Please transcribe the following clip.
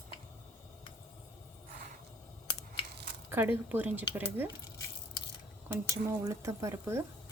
கடுகு பொரிஞ்ச பிறகு கொஞ்சமாக உளுத்தம் பருப்பு.